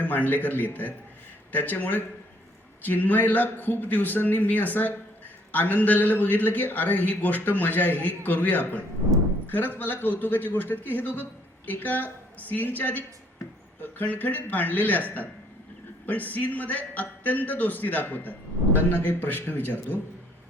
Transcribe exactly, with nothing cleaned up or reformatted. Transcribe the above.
मांडलेकर लिहित आहेत. त्याच्यामुळे चिन्मयला खूप दिवसांनी मी असा आनंद आलेला बघितलं की अरे, ही गोष्ट मजा आहे, ही करूया आपण. खरंच मला कौतुकाची गोष्ट आहे की हे दोघं एका सीनच्या आधी खणखणीत भांडलेले असतात, पण सीनमध्ये अत्यंत दोस्ती दाखवतात. त्यांना काही प्रश्न विचारतो.